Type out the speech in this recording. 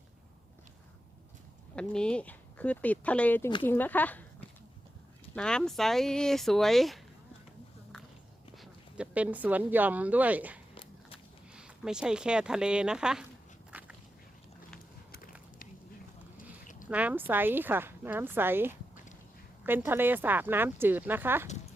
อันนี้คือติดทะเลจริงๆนะคะ น้ำใสสวย จะเป็นสวนหย่อมด้วย ไม่ใช่แค่ทะเลนะคะ น้ำใสค่ะ น้ำใส เป็นทะเลสาบน้ำจืดนะคะ